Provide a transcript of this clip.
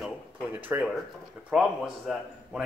pulling the trailer. The problem was is that when I